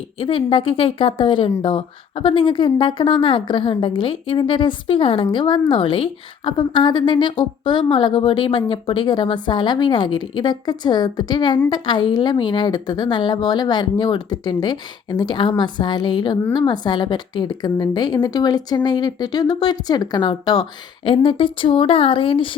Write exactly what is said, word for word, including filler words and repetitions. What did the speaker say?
ഇത് ഉണ്ടാക്കി കഴിക്കാത്തവരുണ്ടോ? അപ്പം നിങ്ങൾക്ക് ഉണ്ടാക്കണമെന്ന് ആഗ്രഹം ഉണ്ടെങ്കിൽ ഇതിന്റെ റെസിപ്പി കാണെങ്കിൽ വന്നോളി. അപ്പം ആദ്യം തന്നെ ഉപ്പ്, മുളക് പൊടി, മഞ്ഞൾപ്പൊടി, ഗരം മസാല, വിനാഗിരി ഇതൊക്കെ ചേർത്തിട്ട് രണ്ട് അയില മീനാണ് എടുത്തത്. നല്ലപോലെ വരഞ്ഞു കൊടുത്തിട്ടുണ്ട്. എന്നിട്ട് ആ മസാലയിൽ ഒന്ന് മസാല പുരട്ടിയെടുക്കുന്നുണ്ട്. എന്നിട്ട് വെളിച്ചെണ്ണയിലിട്ടിട്ട് ഒന്ന് പൊരിച്ചെടുക്കണം കേട്ടോ. എന്നിട്ട് ചൂടാറിയതിന്.